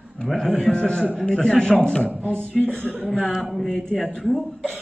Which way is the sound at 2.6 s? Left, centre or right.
Centre.